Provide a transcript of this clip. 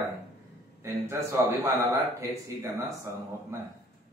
आहे. त्यांच्या स्वाभिमानाला ठेच ही त्यांना सहन होत नाही.